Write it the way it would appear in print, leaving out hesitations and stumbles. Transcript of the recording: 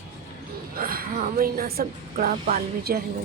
हा महिना सगळा पालवीचे आहे.